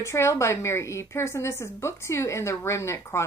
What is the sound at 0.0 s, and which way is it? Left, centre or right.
A woman's voice, left.